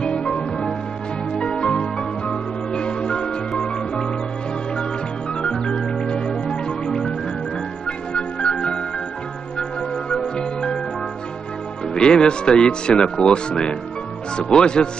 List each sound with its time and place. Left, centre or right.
0.0 s music: left
5.4 s music: left
10.1 s music: left
11.9 s speech: left